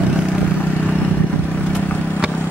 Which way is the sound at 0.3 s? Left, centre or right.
Left.